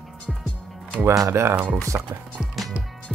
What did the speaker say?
Wah, ada rusak dah.